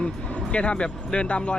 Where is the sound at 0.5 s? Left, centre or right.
Left.